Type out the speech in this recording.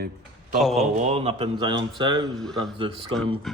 To koło napędzające wraz ze kołem.